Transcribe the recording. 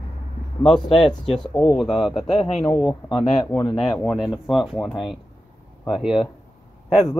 Most of that's just oil though, but that ain't oil on that one and that one, and the front one ain't. Right here. Has a